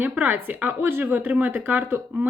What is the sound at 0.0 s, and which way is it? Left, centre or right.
A woman's voice, right.